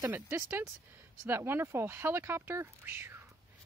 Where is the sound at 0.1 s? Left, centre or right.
Right.